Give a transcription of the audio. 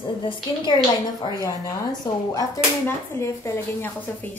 The skincare line of Ariana. So, after my Maxilift, talagyan niya ako sa face.